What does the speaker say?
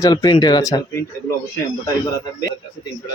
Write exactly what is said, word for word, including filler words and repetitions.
প্রিন্টের, আচ্ছা। প্রিন্ট, এগুলো অবশ্যই এমব্রয়ডারি করা থাকবে। কাছে তিনশো।